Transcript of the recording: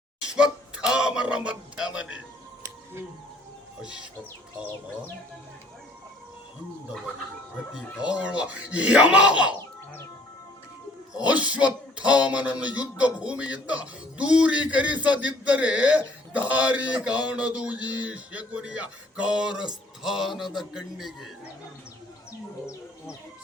ಅಶ್ವತ್ಥಾಮರ ಮಧ್ಯದಲ್ಲಿ. ಅಶ್ವತ್ಥಾಮ ಪಾಂಡವರಿಗೆ ಪ್ರತಿಕಾಳ ಯಮ. ಅಶ್ವತ್ಥಾಮನನ್ನು ಯುದ್ಧ ಭೂಮಿಯಿಂದ ದೂರೀಕರಿಸದಿದ್ದರೆ ದಾರಿ ಕಾಣದು ಈ ಶಕುನಿಯ ಕಾರಸ್ಥಾನದ ಕಣ್ಣಿಗೆ.